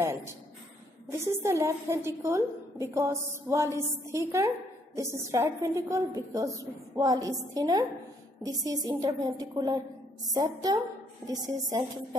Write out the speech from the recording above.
This is the left ventricle because wall is thicker. This is right ventricle because wall is thinner. This is interventricular septum. This is central.